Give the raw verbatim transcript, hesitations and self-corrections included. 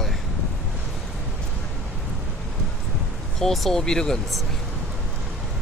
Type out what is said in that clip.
ね。高層ビル群ですね。